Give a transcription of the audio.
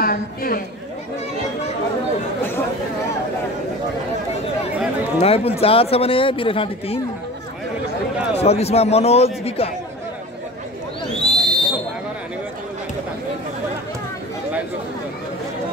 नयाँपुल 4 छ भने बिरेठाँटी 3। सर्भिसमा मनोज विक।